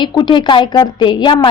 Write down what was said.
कुठे काय करते या.